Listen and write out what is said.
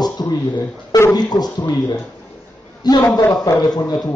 Costruire o ricostruire. Io non vado a fare le fognature.